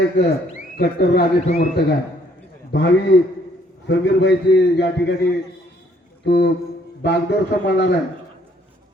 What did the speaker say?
एक कट्टर राणे समर्थक आहे. भावी समीरभाईची या ठिकाणी तो बागडोर सांभाळणार आहे.